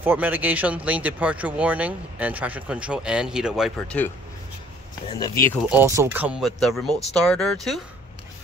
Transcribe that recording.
Forward mitigation, lane departure warning, and traction control and heated wiper too. And the vehicle also come with the remote starter too.